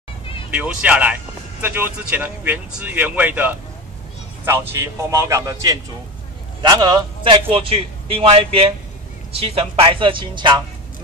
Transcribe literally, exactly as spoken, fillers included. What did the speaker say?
留下来，这就是之前的原汁原味的早期红毛港的建筑。然而，在过去另外一边漆成白色青墙。